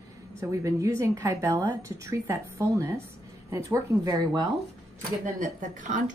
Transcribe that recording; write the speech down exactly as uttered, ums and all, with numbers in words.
So we've been using Kybella to treat that fullness, and it's working very well to give them the, the contour.